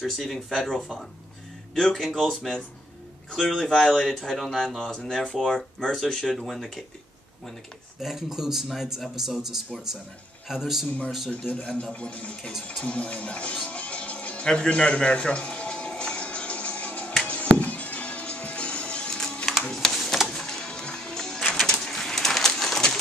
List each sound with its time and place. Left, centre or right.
0.0 s speech: centre
6.2 s speech: centre
8.0 s a man's voice: centre
11.2 s speech: left
12.8 s music: left
21.6 s bird: centre